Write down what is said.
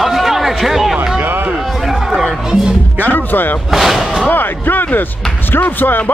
Of the Internet Champion. Oh my God. Scoop slam. My goodness. Scoop slam.